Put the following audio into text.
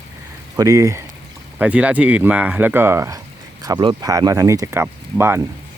พอดี ไปที่ละที่อื่นมาแล้วก็ ขับรถผ่านมาทางนี้จะกลับบ้าน